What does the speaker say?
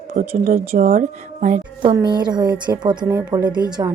প্রচণ্ড জ্বর, মানে তো মেয়ের হয়েছে, প্রথমে বলে দিই।